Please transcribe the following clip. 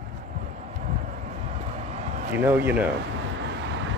If you know, you know.